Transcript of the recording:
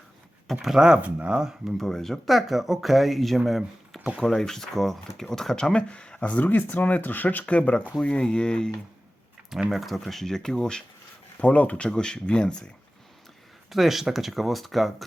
Poprawna, bym powiedział. Taka, ok, idziemy po kolei, wszystko takie odhaczamy, a z drugiej strony troszeczkę brakuje jej, nie wiem, jak to określić, jakiegoś polotu, czegoś więcej. Tutaj jeszcze taka ciekawostka.